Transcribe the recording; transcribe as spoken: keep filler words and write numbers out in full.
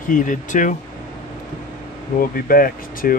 Heated too. We'll be back to